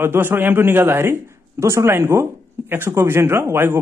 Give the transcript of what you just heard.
अब दोस्रो M2 निकाल्दाखेरि दोस्रो लाइनको एक्सको कोएफिसिएन्ट र वाइको।